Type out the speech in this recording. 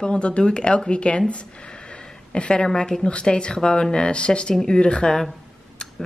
Want dat doe ik elk weekend. En verder maak ik nog steeds gewoon 16-urige.